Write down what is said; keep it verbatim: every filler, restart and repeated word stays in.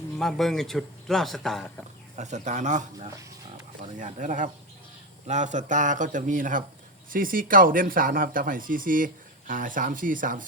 มาเบิ่งชุดลาวสตาร์ครับ ลาวสตาร์เนาะนะอ่าขออนุญาตด้วยนะครับ ลาวสตาร์ก็จะมีนะครับซีซีเก้าเด่นสามนะครับจับให้ซีซีหาสามซีสาม